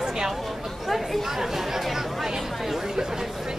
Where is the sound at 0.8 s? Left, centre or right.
Centre.